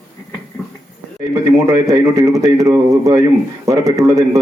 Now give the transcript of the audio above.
53,525 ரூபாயும் வரப்பெற்றுள்ளது.